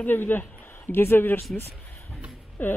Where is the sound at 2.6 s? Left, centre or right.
Left.